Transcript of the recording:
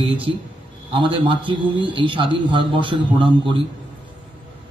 পেয়েছি। আমাদের মাতৃভূমি এই স্বাধীন ভারতবর্ষকে প্রণাম করি।